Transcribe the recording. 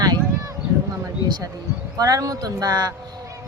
নাই এরকম আমার বিয়ে শাদী করার মতন বা।